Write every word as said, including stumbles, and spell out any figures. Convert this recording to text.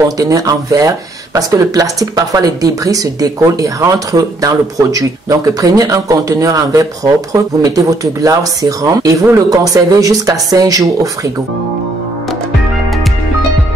Conteneur en verre parce que le plastique, parfois les débris se décollent et rentrent dans le produit. Donc prenez un conteneur en verre propre, vous mettez votre Glow Sérum et vous le conservez jusqu'à cinq jours au frigo.